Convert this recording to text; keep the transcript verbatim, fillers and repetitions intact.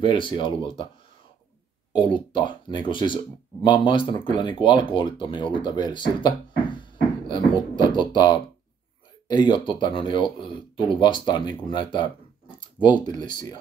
Walesin alueelta olutta. Niin kuin siis, mä oon maistanut kyllä niin kuin alkoholittomia oluita Walesiltä, mutta tota, ei ole tota, no niin, tullut vastaan niin kuin näitä voltillisia.